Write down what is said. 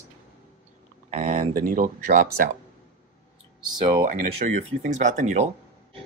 And the needle drops out. So I'm going to show you a few things about the needle.